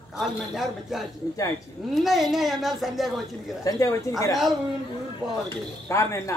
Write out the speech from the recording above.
கால் மணி நேரம் மிச்சம் ஆச்சு. மிச்சம் ஆயிடுச்சு. இன்னும் என்ன என் மேல சந்தேகம் வச்சிருக்கிறேன்? சந்தேகம் வச்சிருக்கிறேன். அதனால உயிர் போவதுக்கு காரணம் என்ன?